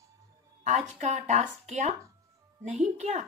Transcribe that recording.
आज का टास्क किया नहीं किया?